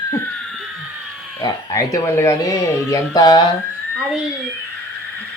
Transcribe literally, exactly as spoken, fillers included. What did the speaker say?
ఆ, అయితే మళ్ళీ కానీ ఇది ఎంత? అది.